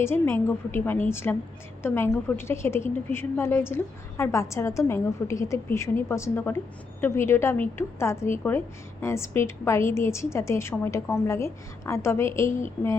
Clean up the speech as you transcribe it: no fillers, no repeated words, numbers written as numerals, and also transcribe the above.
এই যে ম্যাঙ্গো ফ্রুটি বানিয়েছিলাম, তো ম্যাঙ্গো ফ্রুটিটা খেতে কিন্তু ভীষণ ভালো হয়েছিল। আর বাচ্চারা তো ম্যাঙ্গো ফ্রুটি খেতে ভীষণই পছন্দ করে। তো ভিডিওটা আমি একটু তাড়াতাড়ি করে স্পিড বাড়িয়ে দিয়েছি যাতে সময়টা কম লাগে। আর তবে এই